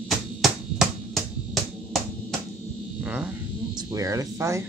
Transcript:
Huh? It's weird. If I